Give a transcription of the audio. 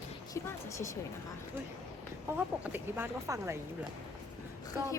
คิดว่าอาจจะเฉยๆนะคะ เพราะว่าปกติที่บ้านก็ฟังอะไรอย่างนี้อยู่แล้ว คือที่